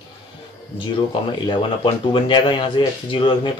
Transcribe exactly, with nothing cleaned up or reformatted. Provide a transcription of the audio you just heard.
Zero comma eleven upon two बन जाएगा यहाँ से एक्स जीरो रखने पर।